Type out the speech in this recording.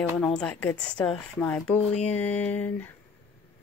And all that good stuff. My bullion.